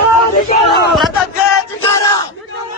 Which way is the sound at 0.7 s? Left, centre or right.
Left.